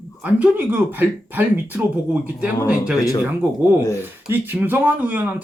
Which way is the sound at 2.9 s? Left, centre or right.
Left.